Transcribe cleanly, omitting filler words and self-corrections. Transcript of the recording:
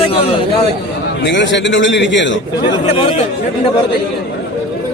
നിങ്ങൾ ഷെഡിന്റെ ഉള്ളിൽ ഇരിക്കുകയായിരുന്നു? ഷെഡിന്റെ പുറത്തിരിക്കുന്നു.